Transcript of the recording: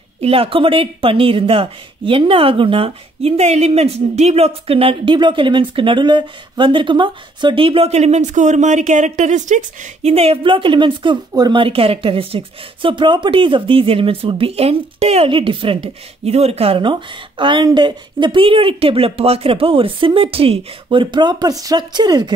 இல்லை அக்கோமடேட் பண்ணியிருந்தா என்ன ஆகும்னா, இந்த எலிமெண்ட்ஸ் டி பிளாக் எலிமெண்ட்ஸ்க்கு நடுவில் வந்திருக்குமா? So D black எலிமெண்ட்ஸ்க்கு ஒரு மாதிரி கேரக்டரிஸ்டிக்ஸ், இந்த எஃப் பிளாக் எலிமெண்ட்ஸ்க்கு ஒரு மாதிரி characteristics. So properties of these elements would be entirely different. இது ஒரு காரணம். அண்ட் இந்த பீரியாடிக் டேபிளை பார்க்குறப்ப ஒரு சிமெட்ரி, ஒரு ப்ராப்பர் ஸ்ட்ரக்சர் இருக்குது.